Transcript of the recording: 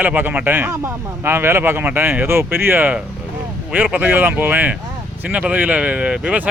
வேலை பார்க்க மாட்டேன், நான் வேலை பார்க்க மாட்டேன், ஏதோ பெரிய உயர் பதவியில் தான் போவேன், சின்ன பதவியில் விவசாய.